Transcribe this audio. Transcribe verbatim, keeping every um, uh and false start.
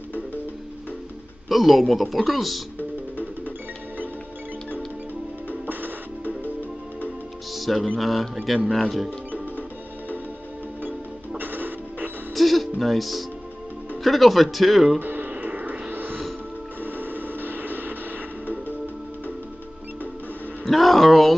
Hello, motherfuckers. Seven, uh, again, magic. Nice. Critical for two. No,